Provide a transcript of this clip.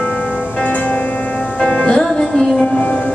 Loving you.